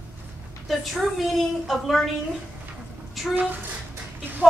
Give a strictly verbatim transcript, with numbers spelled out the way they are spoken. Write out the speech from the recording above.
The true meaning of learning, truth, equality.